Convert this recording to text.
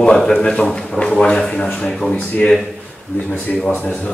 Aj predmetom rokovania finančnej komisie. My sme si vlastne